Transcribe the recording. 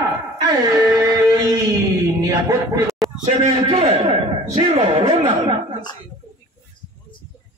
Ai, niabot 7 2 0 Ronald.